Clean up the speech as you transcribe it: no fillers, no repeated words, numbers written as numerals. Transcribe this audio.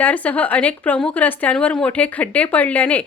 सह अनेक प्रमुख रस्त्यांवर मोठे खड्डे पडल्याने.